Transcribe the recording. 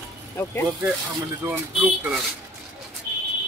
Okay. ಆಮೇಲೆ ಇದು ಒಂದು ಬ್ಲೂ ಕಲರ್.